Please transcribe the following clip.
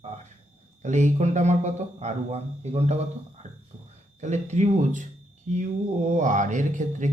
তাহলে এই কোণটা আমার কত? R1। এই কোণটা কত? R2। তাহলে ত্রিভুজ QOR এর ক্ষেত্রে।